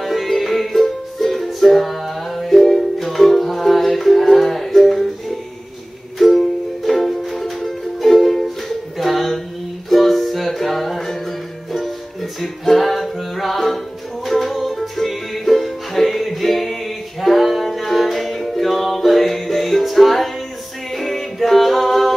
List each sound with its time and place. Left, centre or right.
0.0 s music: centre
6.1 s music: centre
8.9 s a sound: centre
9.8 s music: centre